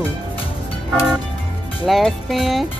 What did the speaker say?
Last spin.